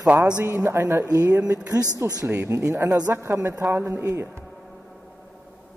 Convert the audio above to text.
Quasi in einer Ehe mit Christus leben, in einer sakramentalen Ehe.